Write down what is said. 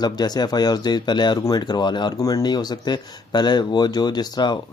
मतलब जैसे FIR पहले आर्गूमेंट करवा लें, आर्गूमेंट नहीं हो सकते, पहले वो जो जिस तरह।